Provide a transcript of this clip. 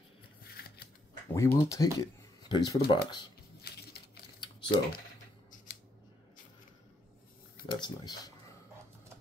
We will take it. Pays for the box. So, that's nice.